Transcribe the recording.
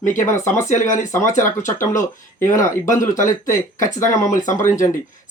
మీకు ఏమైనా సమస్యలు కానీ సమాచార హక్కు చట్టంలో ఏమైనా ఇబ్బందులు తలెత్తే ఖచ్చితంగా మమ్మల్ని సంప్రదించండి.